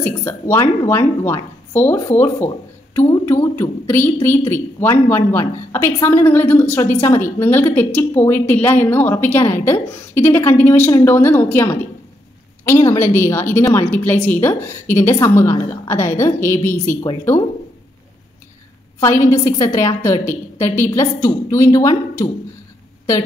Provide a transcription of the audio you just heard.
6 1 1 1 4 4 4 2 2 2 3 3 3 1 1 1. അപ്പോൾ എക്സാമിന് നിങ്ങളിത് ശ്രദ്ധിച്ചാൽ മതി. നിങ്ങൾക്ക് തെറ്റിപ്പോയിട്ടില്ല എന്ന് ഉറപ്പിക്കാനായിട്ട് ഇതിന്റെ കണ്ടിന്യൂവേഷൻ ഉണ്ടോ എന്ന് നോക്കിയാൽ മതി. ഇനി നമ്മൾ എന്ത് ചെയ്യുക? ഇതിനെ മൾട്ടിപ്ലൈ ചെയ്ത് ഇതിന്റെ സമ്മ് കാണുക. അതായത് AB is equal to 5 into 6 എത്രയാ? 30. 30 plus 2, 2 into 1 2.